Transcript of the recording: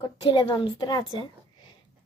Tylko tyle wam zdradzę.